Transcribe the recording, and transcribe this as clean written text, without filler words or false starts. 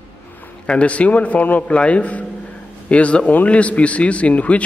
And this human form of life is the only species in which